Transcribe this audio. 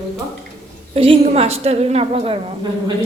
Ring master આપણા ઘરમાં.